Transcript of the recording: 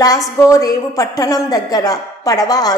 Glasgow రేవు పట్టణం దగ్గర పడవ.